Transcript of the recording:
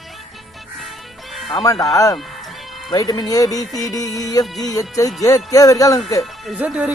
ஆமாண்டா, vitamin A B C D E F G H I J K வரைக்கும் இருக்கு. Z.